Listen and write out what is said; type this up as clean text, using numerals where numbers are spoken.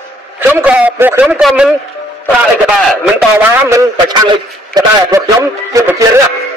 ខ្ញុំក៏ពួកខ្ញុំក៏មិនថាអីក៏ដែរ មិនតវ៉ា មិនប្រឆាំងអីក៏ដែរ ពួកខ្ញុំជាប្រជារាស្ត្រ។